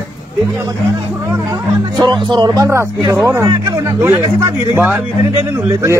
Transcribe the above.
Soro, soro Panras, iya, sorona. Iya. Iya.